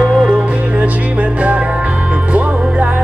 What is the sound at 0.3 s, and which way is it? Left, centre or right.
Music, right.